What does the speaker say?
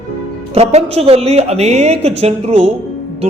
ಪ್ರಪಂಚದಲ್ಲಿ ಅನೇಕ ಜನರು.